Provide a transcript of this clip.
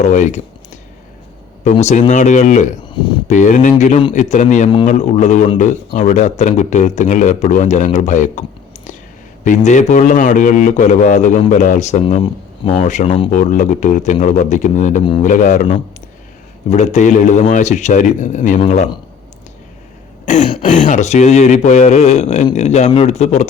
കുറവായിരിക്കും. ഇപ്പോൾ മുസ്ലിം നാടുകളിൽ പേരിനെങ്കിലും ഇത്തരം നിയമങ്ങൾ ഉള്ളതുകൊണ്ട് അവിടെ അത്തരം കുറ്റകൃത്യങ്ങളിൽ ഏർപ്പെടുവാൻ ജനങ്ങൾ ഭയക്കും. ഇപ്പോൾ ഇന്ത്യയെ പോലുള്ള നാടുകളിൽ കൊലപാതകം, ബലാത്സംഗം, മോഷണം പോലുള്ള കുറ്റകൃത്യങ്ങൾ വർദ്ധിക്കുന്നതിന്റെ മൂലകാരണം ഇവിടുത്തെ ഈ ലളിതമായ ശിക്ഷാ നിയമങ്ങളാണ്. അറസ്റ്റ് ചെയ്ത് ജയിലിൽ പോയാൽ ജാമ്യം എടുത്ത് പുറത്ത്.